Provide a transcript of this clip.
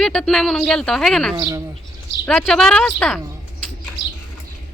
भेटत नाही म्हणून गेलतो आहे का ना? 12 वाजता. रातच्या 12 वाजता. हा.